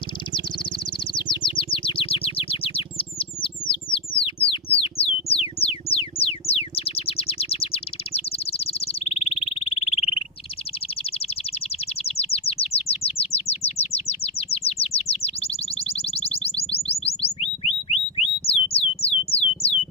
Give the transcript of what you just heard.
(no speech)